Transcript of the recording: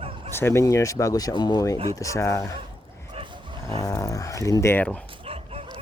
7 years bago siya umuwi dito sa Lindero.